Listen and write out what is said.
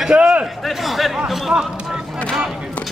Good.